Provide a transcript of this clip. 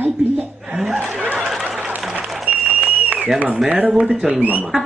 வாய்ப்பு இல்லை. ஏமா மேடை போட்டு சொல்லணுமாமா?